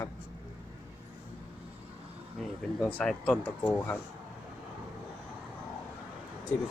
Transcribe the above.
นี่เป็นบอนไซต้นตะโกครับ ที่